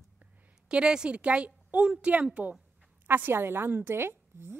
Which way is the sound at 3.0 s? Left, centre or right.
Right.